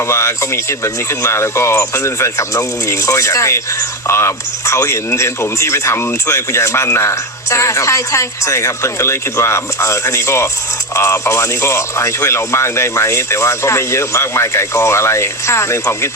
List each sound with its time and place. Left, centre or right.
0.1 s speech: left